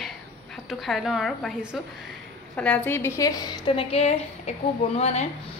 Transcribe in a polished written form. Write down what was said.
ভাতটো খাই লওঁ আৰু বাঢ়িছোঁ। ইফালে আজি বিশেষ তেনেকৈ একো বনোৱা নাই।